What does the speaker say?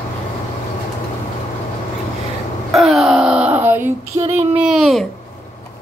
Oh, are you kidding me?